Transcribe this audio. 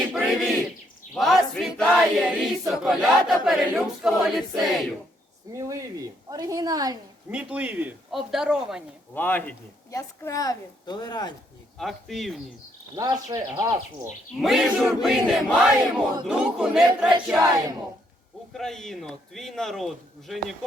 Привіт! Вас вітає Рій Соколята Перелюбського ліцею. Сміливі, Оригінальні, Кмітливі, Обдаровані. Лагідні, яскраві, Толерантні. Активні. Наше гасло. Ми журби не маємо, духу не втрачаємо. Україно, твій народ вже ніколи.